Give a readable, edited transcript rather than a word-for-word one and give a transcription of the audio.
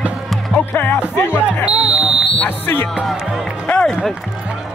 Okay, I see what's happening. I see it. Hey!